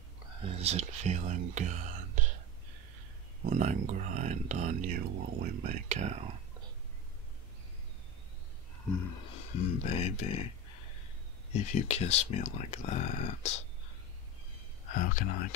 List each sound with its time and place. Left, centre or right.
0.4 s speech: right
3.4 s speech: right
9.0 s a sound: left
11.5 s speech: left
14.9 s speech: left